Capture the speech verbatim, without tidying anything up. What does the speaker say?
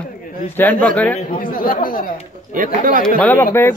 Stand पकड. मला फक्त एक.